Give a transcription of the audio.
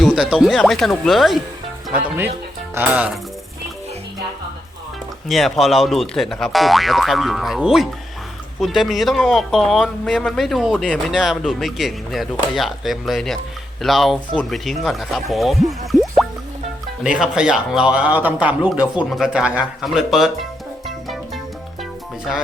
อยู่แต่ตรงเนี้ยไม่สนุกเลย มาตรงนี้ เนี่ยพอเราดูดเสร็จนะครับฝุ่นมันก็จะเข้าไปอยู่ในอุ้ย ฝุ่นเต็มอย่างนี้ต้องเอาออกก่อนไม่งั้นมันไม่ดูดเนี่ยไม่น่ามันดูดไม่เก่งเนี่ยดูขยะเต็มเลยเนี่ยเดี๋ยวเราเอาฝุ่นไปทิ้งก่อนนะครับผม อันนี้ครับขยะของเราเอาต่ำๆลูกเดี๋ยวฝุ่นมันกระจายอะทำเลยเปิด ไม่ใช่